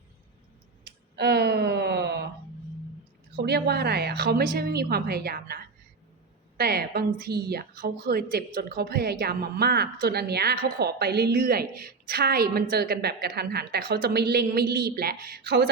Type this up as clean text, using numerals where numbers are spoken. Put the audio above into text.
เขาเรียกว่าอะไรอ่ะ เขาไม่ใช่ไม่มีความพยายามนะ แต่บางทีอ่ะเขาเคยเจ็บจนเขาพยายามมามาก จนอันเนี้ยเขาขอไปเรื่อยๆ ใช่ มันเจอกันแบบกระทันหัน แต่เขาจะไม่เร่งไม่รีบและเขาจะ